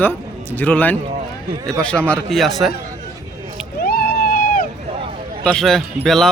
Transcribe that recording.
Zero line. এপাশে আমার কি আছে, পাশে বেলা।